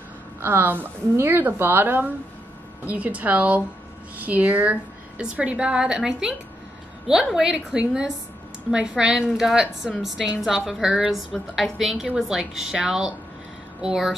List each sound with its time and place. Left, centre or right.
0.4 s a woman's voice: right; by 11.1 s centre
11.1 s a woman's voice: centre